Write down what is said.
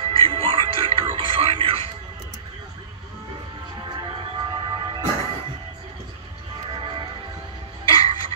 You wanted that girl to find you.